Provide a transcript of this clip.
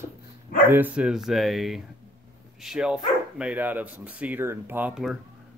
This is a shelf made out of some cedar and poplar.